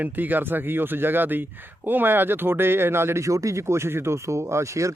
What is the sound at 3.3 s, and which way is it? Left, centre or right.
Speech, right.